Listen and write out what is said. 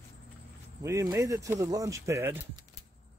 We made it to the launch pad.